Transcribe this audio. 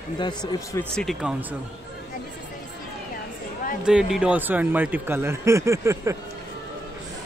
And that's Ipswich City Council. And this is the City Council, right? They did also in multicolor.